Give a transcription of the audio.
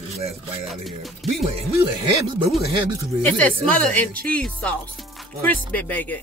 Last bite out of here. We went ham, but we went ham. It says smothered in cheese sauce, crispy bacon.